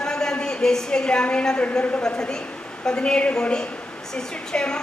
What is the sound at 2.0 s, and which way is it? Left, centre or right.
A woman's voice, centre.